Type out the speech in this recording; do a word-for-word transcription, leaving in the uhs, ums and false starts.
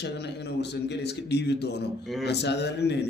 Sheegnay inuu Warsangeli iska dhiibi doono aan saadaalinayna.